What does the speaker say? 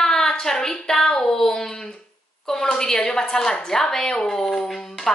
Charolita o, ¿cómo lo diría yo? Para echar las llaves o para